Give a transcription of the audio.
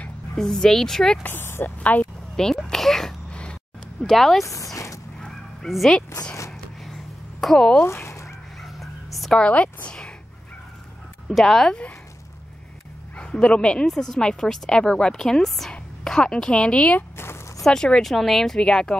Zatrix, I think. Dallas, Zit, Cole, Scarlet, Dove, Little Mittens. This is my first ever Webkinz. Cotton Candy. Such original names we got going.